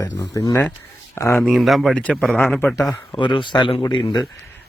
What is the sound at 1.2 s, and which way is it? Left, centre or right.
Speech, left.